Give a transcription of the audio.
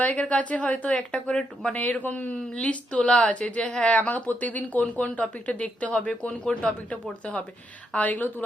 সবাইকার কাছে হয়তো একটা করে মানে এরকম লিস্ট তোলা আছে যে হ্যাঁ, আমাকে প্রত্যেকদিন কোন কোন টপিকটা দেখতে হবে, কোন কোন টপিকটা পড়তে হবে, আর এগুলো তোলা।